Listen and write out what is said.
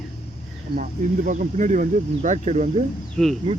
ஆமாம், இந்த பக்கம் பின்னாடி வந்து பேக் சைடு வந்து.